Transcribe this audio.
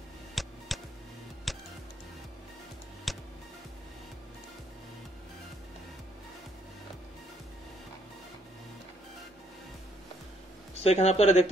so এখানে আপনারা দেখতে